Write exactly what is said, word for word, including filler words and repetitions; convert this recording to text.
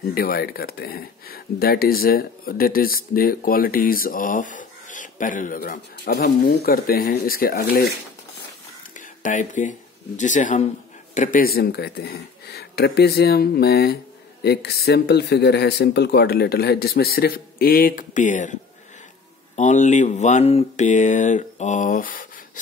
Divide करते हैं। That is that is the qualities of parallelogram. अब हम मूव करते हैं इसके अगले टाइप के, जिसे हम ट्रेपेजियम कहते हैं। ट्रेपेजियम में एक सिंपल फिगर है, सिंपल क्वाड्रिलेटरल है, जिसमें सिर्फ एक pair, only one pair of।